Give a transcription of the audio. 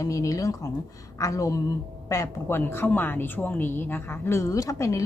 มีในเรื่องของอารมณ์แปรปรวนเข้ามาในช่วงนี้นะคะ หรือถ้าเป็นใน